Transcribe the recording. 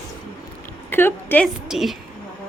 খুব টেস্টি।